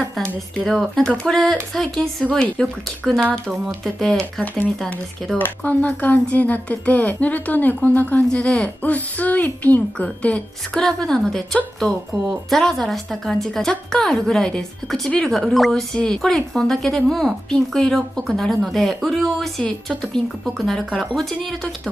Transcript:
ったんですけど、なんかこれ最近すごいよく効くなと思ってて買ってみたんですけど、こんな感じになってて、塗るとねこんな感じで薄いピンクで、スクラブなのでちょっとこうザラザラした感じが若干あるぐらいです。唇が潤うし、これ1本だけでもピンク色っぽくなるので、潤うしちょっとピンクっぽくなるから、お家にいる時と